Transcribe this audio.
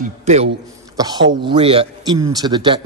Built the whole rear into the deck.